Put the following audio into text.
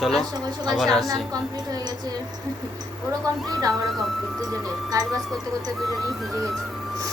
চলো সকাল সকাল স্নান কমপ্লিট হয়ে গেছে, ওরও কমপ্লিট আমারও কমপ্লিট, দুজনের কাজ বাজ করতে করতে দুজনেই ভিজে গেছে।